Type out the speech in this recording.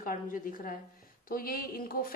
Card मुझे दिख रहा है। तो ये इनको।